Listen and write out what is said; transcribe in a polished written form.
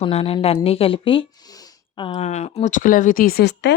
అన్నీ కలిపి ముచ్చుకులు అవి తీసేస్తే.